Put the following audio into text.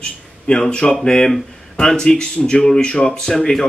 You know, shop name, Antiques and Jewellery Shop, 78